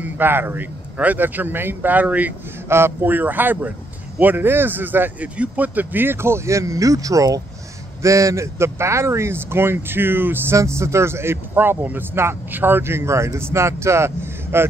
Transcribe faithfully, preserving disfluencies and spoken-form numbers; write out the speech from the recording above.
Battery, right? That's your main battery uh, for your hybrid. What it is, is that if you put the vehicle in neutral, then the battery's going to sense that there's a problem. It's not charging right. It's not uh, uh,